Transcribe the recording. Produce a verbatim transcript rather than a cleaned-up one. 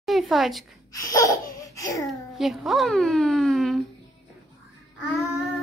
Vefacık. Yehom.